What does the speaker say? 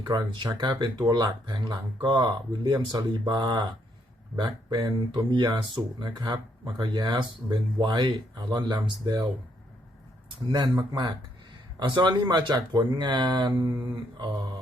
กรานิตชาก้าเป็นตัวหลักแผงหลังก็วิลเลียมซาลีบา แบ็กเป็นโตมิยาสุนะครับ มาคายส เบนไวท์อารอนแรมสเดล แน่นมากๆอาร์เซนอลนี่มาจากผลงาน